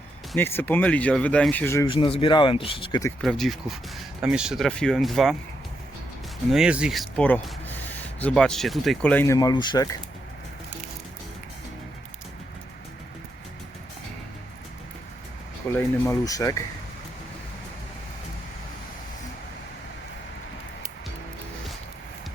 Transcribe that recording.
Nie chcę pomylić, ale wydaje mi się, że już nazbierałem troszeczkę tych prawdziwków. Tam jeszcze trafiłem dwa. No jest ich sporo. Zobaczcie, tutaj kolejny maluszek. Kolejny maluszek.